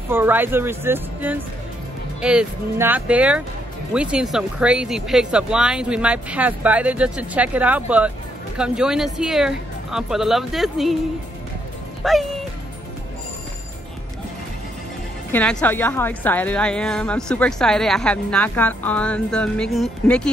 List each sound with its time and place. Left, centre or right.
0.1 s a woman's voice: centre
12.0 s speech: centre
15.3 s a woman's voice: centre